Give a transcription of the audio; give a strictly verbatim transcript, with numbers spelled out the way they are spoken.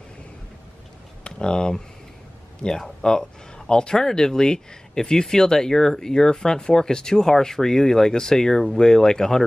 Um, yeah. Uh, alternatively, if you feel that your your front fork is too harsh for you, you like let's say you're weigh like a hundred.